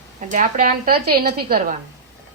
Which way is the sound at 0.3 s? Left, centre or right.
Right.